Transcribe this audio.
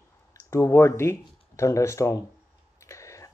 to avoid the thunderstorm.